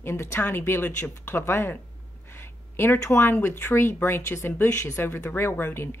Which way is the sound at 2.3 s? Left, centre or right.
Left.